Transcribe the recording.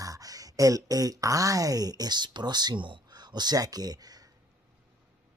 El AI es próximo. O sea que.